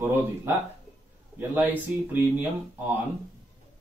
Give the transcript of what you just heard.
ಬರೋದಿಲ್ಲ. LIC premium on.